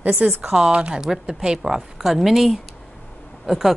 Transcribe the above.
This is called, I ripped the paper off, called